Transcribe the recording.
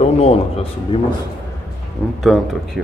É o nono, já subimos um tanto aqui.